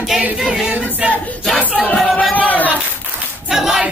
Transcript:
Gave to him and said, just a little bit more to life.